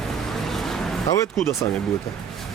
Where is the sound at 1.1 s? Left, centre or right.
Centre.